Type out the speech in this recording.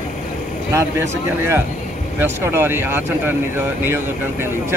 నాది బేసికల్గా వెస్ట్ గోదావరి ఆచంట నియోజకవర్గానికి నేను ఇన్ఛార్జ్.